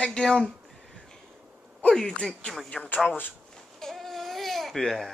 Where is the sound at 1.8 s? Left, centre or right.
Centre.